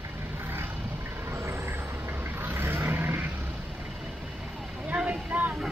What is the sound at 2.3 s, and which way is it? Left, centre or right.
Vehicle, right.